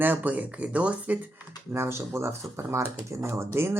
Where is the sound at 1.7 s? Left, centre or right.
Right.